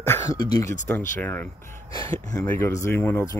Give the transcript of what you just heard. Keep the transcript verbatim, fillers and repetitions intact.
The dude gets done sharing, and they go, does anyone else want